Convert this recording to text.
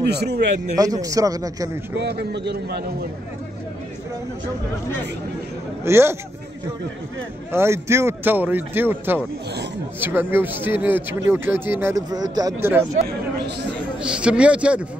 يشروا عندنا. هذوك السراغنا كانوا يشروا. باقي ما قالوا معنا والو. ياك؟ يديو الثور، يديو الثور. 760 38 الف تاع الدرهم، 600 الف.